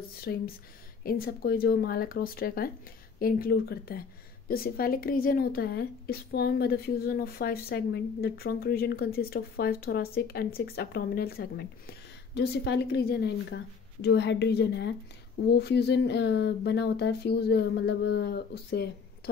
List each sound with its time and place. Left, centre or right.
0.3 s a woman's voice: left